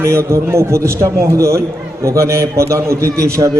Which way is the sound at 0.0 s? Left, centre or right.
Right.